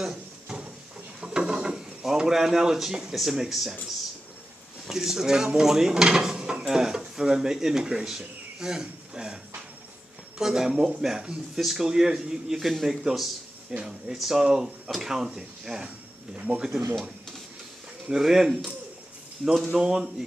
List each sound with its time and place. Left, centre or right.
0.0 s drawer open or close: centre
1.2 s a sound: centre
4.8 s speech: centre
10.4 s a man's voice: centre
12.5 s speech: centre
13.7 s a man's voice: centre
14.1 s a man's voice: centre
16.3 s speech: right
18.1 s a man's voice: centre
19.7 s a man's voice: centre